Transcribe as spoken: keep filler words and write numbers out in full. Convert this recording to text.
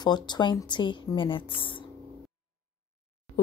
For twenty minutes.